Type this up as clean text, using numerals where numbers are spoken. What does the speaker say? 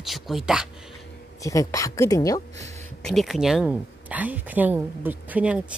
죽고 있다. 제가 봤거든요. 근데 그냥, 아이, 그냥, 뭐, 그냥.